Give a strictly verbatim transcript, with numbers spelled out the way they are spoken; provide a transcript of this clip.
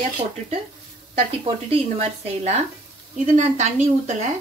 போட்டுட்டு தட்டி போட்டுட்டு இந்த மாதிரி செய்யலாம். இது நான் தண்ணி ஊற்றலை.